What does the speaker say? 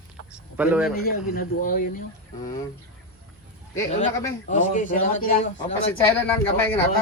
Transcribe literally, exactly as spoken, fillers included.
Follower. Niya ginaduaw yan niyo. Mm. Eh, una kami. Oh, sige, salamat kayo. Oh, pasensya na ng gamay nga.